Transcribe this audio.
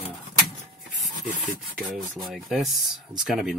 If it goes like this, it's gonna be